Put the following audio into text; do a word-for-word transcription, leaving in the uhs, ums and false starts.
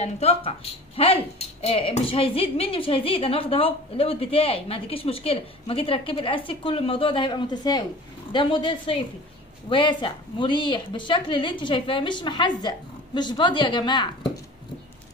يعني متوقع. هل آه مش هيزيد مني؟ مش هيزيد، أنا واخده اهو اللوت بتاعي، ما عندكيش مشكلة. ما جيت تركبي الاستيك كل الموضوع ده هيبقى متساوي. ده موديل صيفي واسع مريح بالشكل اللي انت شايفاه، مش محزق مش فاضي يا جماعة.